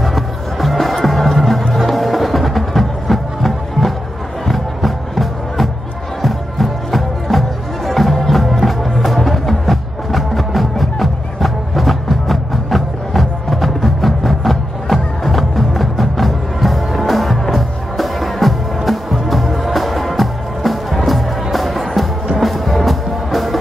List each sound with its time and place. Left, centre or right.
0.0 s music: centre